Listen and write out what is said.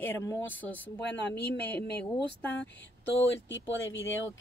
Hermosos. Bueno, a mí me gusta todo el tipo de video.